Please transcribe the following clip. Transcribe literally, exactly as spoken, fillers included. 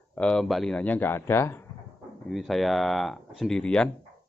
Eh, Mbak Linanya nggak ada. Ini saya sendirian.